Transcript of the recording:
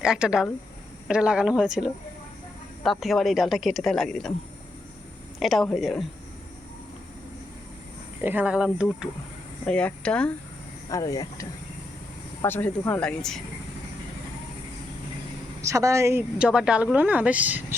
একটা ডাল এটা লাগানো হয়েছিল, তার থেকে আবার এই ডালটা কেটে তাই লাগিয়ে দিলাম, এটাও হয়ে যাবে। এখানে লাগালাম দুটো, ওই একটা আর ওই একটা, পাশাপাশি দুখানা লাগিয়েছি। সাদা এই জবার ডালগুলো না বেশ।